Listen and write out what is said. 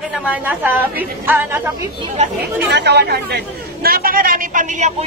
Naman, nasa 50 plus 50, nasa 100. Napakaraming pamilya po.